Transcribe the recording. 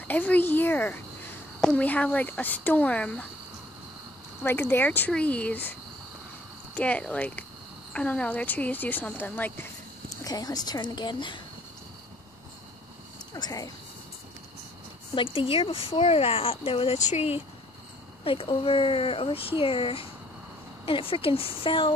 Every year when we have like a storm, like their trees get like, I don't know, their trees do something. Like, okay, let's turn again. Okay. Like the year before that, there was a tree like over here, and it freaking fell.